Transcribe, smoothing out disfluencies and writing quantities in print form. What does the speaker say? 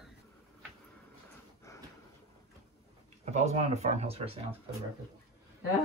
I've always wanted a farmhouse for a seance, for the record.